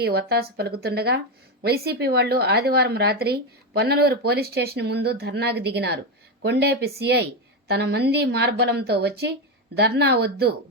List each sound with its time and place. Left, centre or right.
0.0 s a woman's voice: right